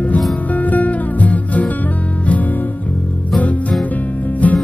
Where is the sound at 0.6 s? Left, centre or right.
Left.